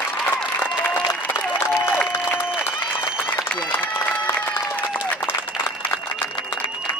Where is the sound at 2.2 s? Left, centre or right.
Left.